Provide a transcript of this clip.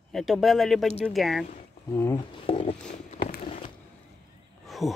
Это Белла или бандюган. Фу.